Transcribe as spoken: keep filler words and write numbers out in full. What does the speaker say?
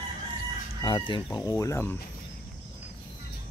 Ating pang-ulam.